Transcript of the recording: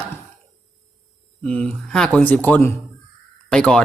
5 คน 10 คนไปก่อน